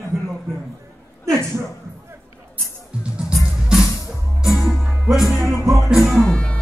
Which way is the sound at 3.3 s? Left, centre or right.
Centre.